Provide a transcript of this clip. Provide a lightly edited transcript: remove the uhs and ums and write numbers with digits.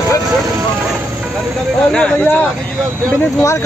और ये भैया विनीत कुमार।